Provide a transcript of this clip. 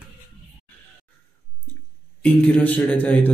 ఇంక ఈరోజు ట్రేడ్ అయితే.